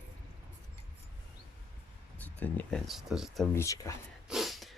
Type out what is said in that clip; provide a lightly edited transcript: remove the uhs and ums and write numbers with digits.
Tutaj nie wiem, co to za tabliczka.